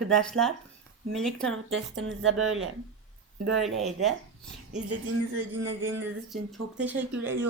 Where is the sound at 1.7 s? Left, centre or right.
Right.